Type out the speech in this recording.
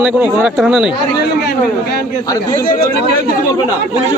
কোনো ডাক্তারখানা নেই। আর দুজন কিছু বলবে না।